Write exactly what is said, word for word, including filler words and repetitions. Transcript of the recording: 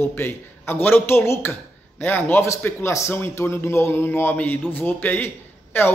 Volpi aí. Agora o Toluca, né? A nova especulação em torno do nome do Volpi aí é o